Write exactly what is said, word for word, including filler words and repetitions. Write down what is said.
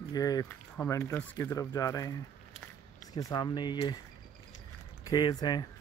ये हम एंट्रेंस की तरफ जा रहे हैं। इसके सामने ये खेत हैं।